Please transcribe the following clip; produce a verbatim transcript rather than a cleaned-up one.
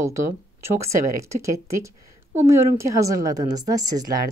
Oldu. Çok severek tükettik. Umuyorum ki hazırladığınızda sizler